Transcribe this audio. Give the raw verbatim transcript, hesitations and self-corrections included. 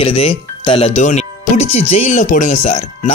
தல தோனி. புடிச்சு ஜெயில போடுங்க சார்.